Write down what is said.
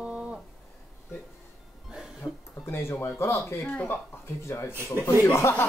で、100年以上前からケーキとか、あ、ケーキじゃないですね、その時は。